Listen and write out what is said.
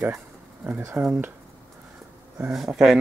Go. And his hand. Okay,